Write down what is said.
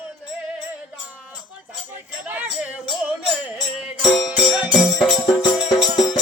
चाकरी केला ठेवून.